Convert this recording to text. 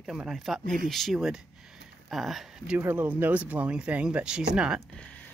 And I thought maybe she would do her little nose blowing thing, but she's not.